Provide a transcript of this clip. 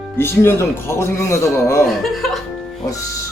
20년 전 과거 생각나잖아. 아씨.